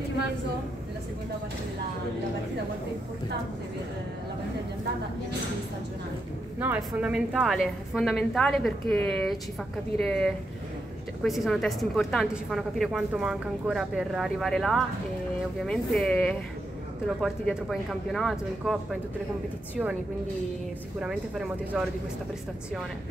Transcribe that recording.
Peso della seconda parte della partita, quanto è importante per la partita di andata e anche stagionale? No, è fondamentale perché ci fa capire, cioè, questi sono test importanti, ci fanno capire quanto manca ancora per arrivare là e ovviamente te lo porti dietro poi in campionato, in coppa, in tutte le competizioni, quindi sicuramente faremo tesoro di questa prestazione.